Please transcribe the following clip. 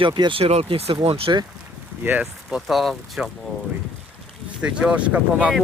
Pierwszy rolk niech se włączy. Jest potomcio mój. Wstydzioszka po.